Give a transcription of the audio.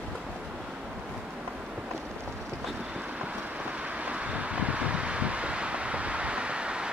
(no speech)